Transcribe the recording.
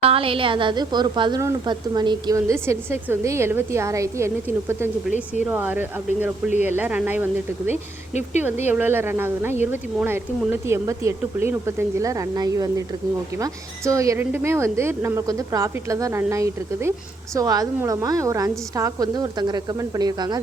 காலையில், அதாவது இப்போ ஒரு 11:10 மணிக்கு வந்து சென்செக்ஸ் வந்து 76,835.06 அப்படிங்கிற புள்ளியில் ரன் ஆகி வந்துட்டு இருக்குது. நிஃப்டி வந்து எவ்வளோல ரன் ஆகுதுன்னா 23,388.35இல் ரன் ஆகி வந்துட்டு இருக்குங்க, ஓகேவா? ஸோ ரெண்டுமே வந்து நம்மளுக்கு வந்து ப்ராஃபிட்டில் தான் ரன் ஆகிட்டு இருக்குது. ஸோ அது மூலமாக ஒரு அஞ்சு ஸ்டாக் வந்து ஒருத்தங்க ரெக்கமெண்ட் பண்ணியிருக்காங்க.